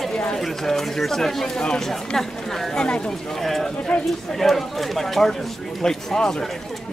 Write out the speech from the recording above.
What is yours say? No, then I don't. Yeah, my partner's late father.